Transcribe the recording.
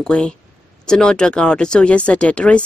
ကွယ်။ကျွန်တော်အတွက်ကတော့တချို့ရက်စက်တဲ့တိရစ္